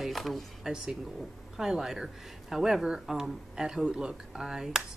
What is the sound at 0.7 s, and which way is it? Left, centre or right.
Speech, centre.